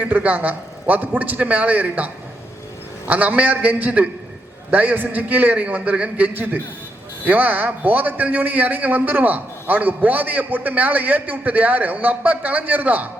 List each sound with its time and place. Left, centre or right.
0.0 s a man's voice: right
3.1 s a man's voice: right